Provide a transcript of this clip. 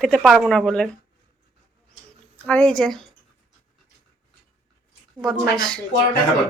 খেতে পারবো না বলে। আর এই যে বদমাইশ। পরোটা।